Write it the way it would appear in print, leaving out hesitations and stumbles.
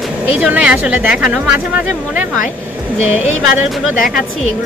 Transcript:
এই জন্যই আসলে দেখানো। মাঝে মাঝে মনে হয় যে এই বাজারগুলো দেখাচ্ছি, এগুলো।